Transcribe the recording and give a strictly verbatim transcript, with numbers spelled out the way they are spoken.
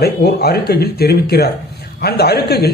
ஓர் அறிக்கையில் தெரிவிக்கிறார். அந்த அறிக்கையில்.